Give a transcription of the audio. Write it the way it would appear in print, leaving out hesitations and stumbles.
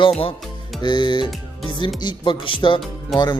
Ama bizim ilk bakışta Muharrem.